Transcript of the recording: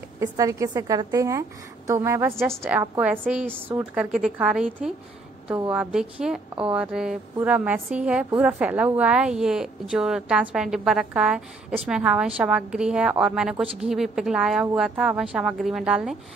इस तरीके से करते हैं। तो मैं बस जस्ट आपको ऐसे ही शूट करके दिखा रही थी, तो आप देखिए। और पूरा मैसी है, पूरा फैला हुआ है। ये जो ट्रांसपेरेंट डिब्बा रखा है इसमें हवन सामग्री है और मैंने कुछ घी भी पिघलाया हुआ था हवन सामग्री में डालने।